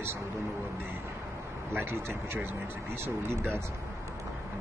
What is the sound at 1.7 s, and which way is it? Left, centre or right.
Speech, right.